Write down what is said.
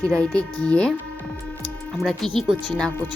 ক্ষীরাইতে গিয়ে আমরা কী কী করছি না করছি।